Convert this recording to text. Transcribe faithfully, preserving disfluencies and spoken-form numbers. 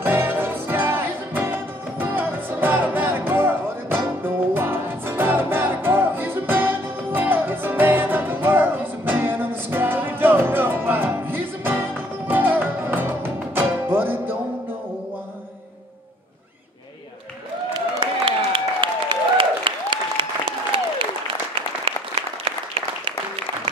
Man of the sky. He's a man of the world. It's an automatic world. But he don't know why. It's an automatic world. He's a man of the world. He's a man of the world. He's a man of the sky. But he don't know why. He's a man of the world. But he don't know why.